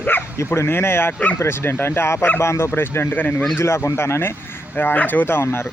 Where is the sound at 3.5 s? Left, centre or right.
Left.